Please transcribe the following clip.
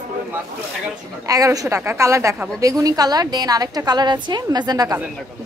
মাত্র 1100 টাকা। 1100 টাকা। কালার দেখাবো, বেগুনি কালার, দেন আরেকটা কালার আছে ম্যাজেন্ডা কালার।